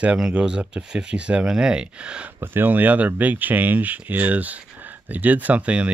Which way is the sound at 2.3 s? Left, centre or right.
Right.